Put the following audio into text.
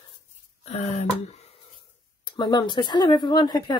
My mum says, hello everyone, hope you're